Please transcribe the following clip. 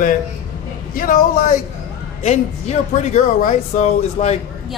That, you know, like, and you're a pretty girl, right? So it's like,